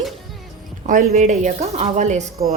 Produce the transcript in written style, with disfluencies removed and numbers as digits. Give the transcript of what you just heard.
Oil వేడయ్యాక ఆవాలు వేసుకోవాలి.